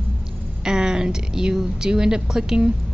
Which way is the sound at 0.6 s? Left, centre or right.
Centre.